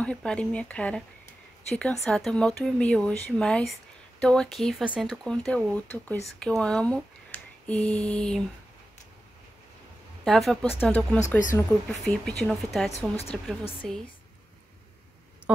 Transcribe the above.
Não reparem minha cara de cansada, eu mal dormi hoje, mas tô aqui fazendo conteúdo, coisa que eu amo. E tava postando algumas coisas no grupo FIP de novidades, vou mostrar pra vocês.